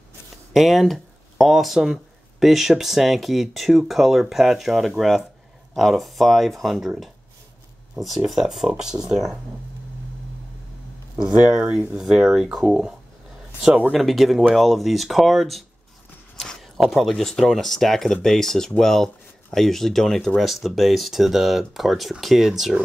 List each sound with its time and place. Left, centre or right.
0.5 s speech: centre
8.3 s speech: centre
11.1 s speech: centre
13.9 s speech: centre
16.3 s a sound: centre
16.6 s speech: centre